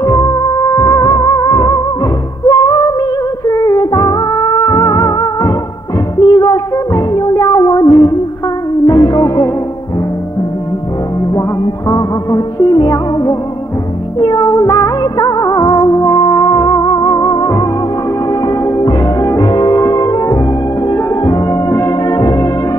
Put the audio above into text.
我明知道，你若是没有了我，你还能够过。你以往抛弃了我，又来找我。